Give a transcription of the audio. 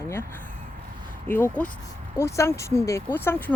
아니야? 이거 꽃상추인데 꽃상추.